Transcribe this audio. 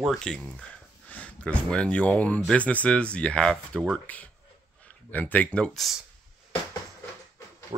Working. Because when you own businesses, you have to work and take notes.